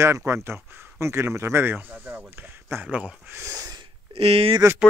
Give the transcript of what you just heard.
¿Cuánto? 1,5 kilómetros. Date la vuelta. Ah, luego. Y después.